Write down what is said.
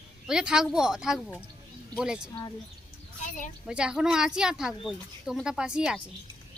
বলছে থাকবো থাকবো বলেছে, বলছে এখনো আছি আর থাকবোই, তোমাদের পাশেই আছি।